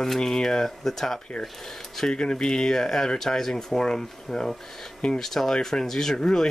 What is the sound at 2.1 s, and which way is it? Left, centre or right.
Speech, left.